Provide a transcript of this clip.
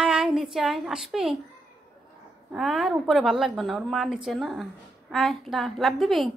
আয় আয় নিচে আয়, আসবি? আর উপরে ভাল লাগবে না, ওর মা নিচে না। আয়, লাফ দিবি?